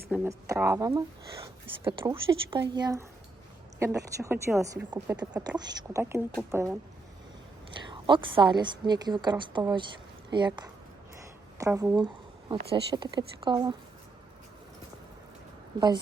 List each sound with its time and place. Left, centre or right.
0.1 s speech: centre
7.8 s speech: centre